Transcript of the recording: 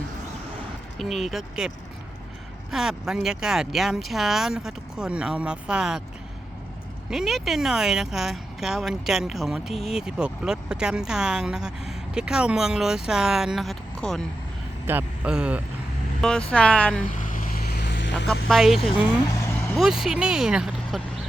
ที่นี่ก็เก็บ ภาพบรรยากาศยามเช้านะคะ ทุกคนเอามาฝาก นิดๆหน่อยๆนะคะ เช้าวันจันทร์ของวันที่ 26 รถประจำทางนะคะ ที่เข้าเมืองโลซานนะคะ ทุกคน กับ โลซาน แล้วก็ไปถึงบูซินี่นะคะทุกคน